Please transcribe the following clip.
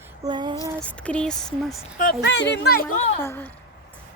Last Christmas I gave you my heart.